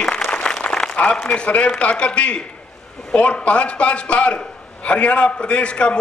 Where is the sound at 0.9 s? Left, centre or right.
Left.